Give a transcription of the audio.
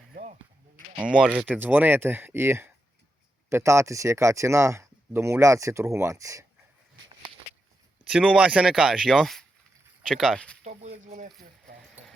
Можете дзвонити і питатися, яка ціна, домовлятися, торгуватися. Ціну, Вася, не кажеш, йо? Чекай. Хто буде дзвонити, я скажу.